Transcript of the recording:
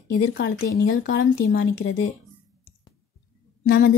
எதிர்காலத்தை நிகழ்காலம் தீர்மானிக்கிறது. நமது.